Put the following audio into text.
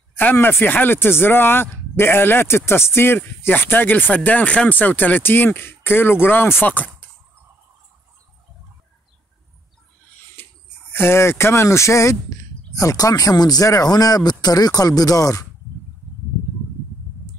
أما في حالة الزراعة بآلات التسطير يحتاج الفدان 35 كيلو جرام فقط. كما نشاهد القمح منزرع هنا بالطريقة البدار.